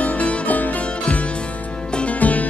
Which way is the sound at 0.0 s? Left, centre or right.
Left.